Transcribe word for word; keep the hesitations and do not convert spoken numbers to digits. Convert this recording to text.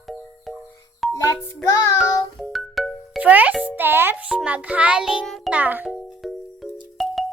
Let's go! First steps, maghaling ta.